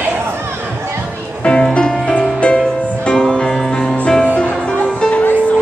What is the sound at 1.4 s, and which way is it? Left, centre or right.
Music, left.